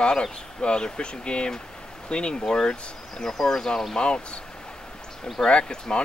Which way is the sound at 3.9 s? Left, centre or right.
Left.